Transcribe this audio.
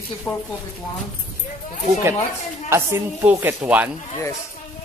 Thank you for Phuket One. Thank you Phuket. so much. As in Phuket 1? Yes.